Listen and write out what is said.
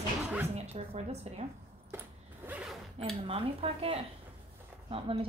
I'm just using it to record this video. In the mommy pocket, well, let me